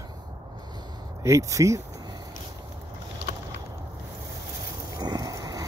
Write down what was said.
8 feet.